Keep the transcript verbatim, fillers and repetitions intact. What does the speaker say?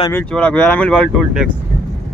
मील चौरा ग्यारह मील वाला toll tax.